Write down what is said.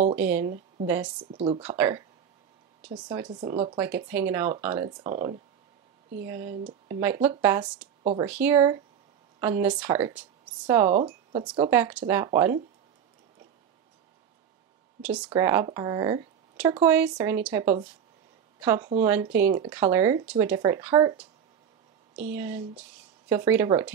Pull in this blue color, just so it doesn't look like it's hanging out on its own. And it might look best over here on this heart. So let's go back to that one. Just grab our turquoise or any type of complementing color to a different heart, and feel free to rotate.